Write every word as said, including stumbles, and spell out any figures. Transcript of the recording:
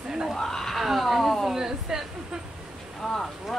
Wow. And just a little sip. All right.